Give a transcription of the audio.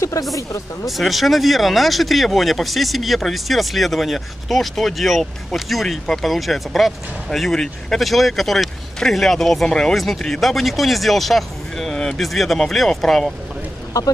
Проговорить просто. Совершенно верно. Наши требования по всей семье провести расследование, кто что делал. Вот Юрий, получается, брат Юрий, это человек, который приглядывал за МРЭО изнутри, дабы никто не сделал шаг без ведома влево-вправо. А по